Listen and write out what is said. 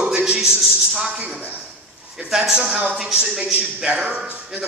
That Jesus is talking about. If that somehow thinks it makes you better in the